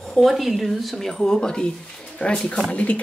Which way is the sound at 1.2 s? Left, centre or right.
Centre.